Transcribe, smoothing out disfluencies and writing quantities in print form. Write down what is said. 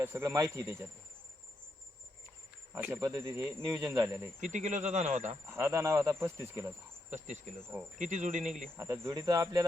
सगळं माहिती आहे त्याच्यात. अशा पद्धतीने हे नियोजन झालेलं आहे. किती किलोचा दाणा होता? हा दाणा होता 35 किलोचा. 35 किलोचा. हो. किती जोडी निघली? आता जोडी तर आपल्याला.